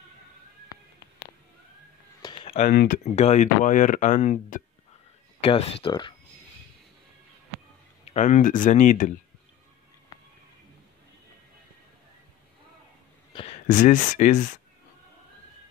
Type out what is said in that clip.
And guide wire and catheter and the needle. This is.